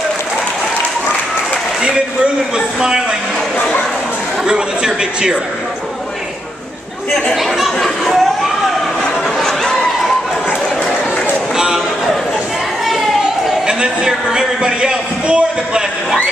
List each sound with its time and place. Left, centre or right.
2.8 s a man's voice: centre
4.5 s a man's voice: centre
7.3 s speech: centre
9.4 s a sound: centre
11.5 s a sound: centre
13.7 s a man's voice: centre